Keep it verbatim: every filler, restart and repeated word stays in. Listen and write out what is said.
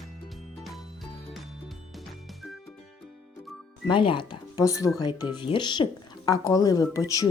Малята, послухайте віршик, а коли ви почуєте